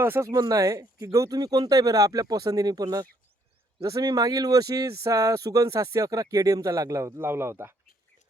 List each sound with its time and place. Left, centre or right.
0.0 s speech: right
0.3 s speech: right
7.2 s speech: right